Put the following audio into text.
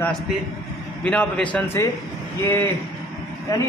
रास्ते बिना ऑपरेशन से ये यानी।